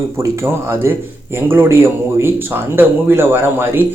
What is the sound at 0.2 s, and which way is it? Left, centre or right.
A man's voice, right.